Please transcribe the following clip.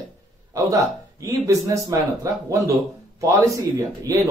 ಹೌದಾ? ಈ business man ಹತ್ರ ಒಂದು ಪಾಲಿಸಿ ಇದೆಯಂತೆ. ಏನು?